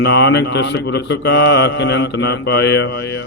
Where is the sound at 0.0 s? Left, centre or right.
Left.